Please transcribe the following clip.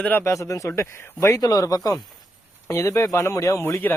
எதிராக பேசுறதுன்னு சொல்லிட்டு பயத்துல ஒரு பக்கம் எதுவுமே பண்ண முடியாம முழிக்கிறாங்க.